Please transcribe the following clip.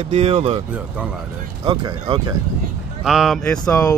Deal or? Yeah, something like that. Okay. And so